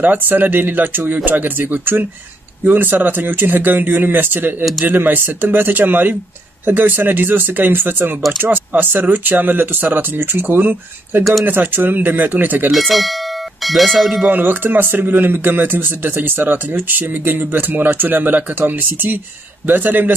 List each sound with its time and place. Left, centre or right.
0.0 s speech: right
12.7 s speech: centre
14.3 s speech: right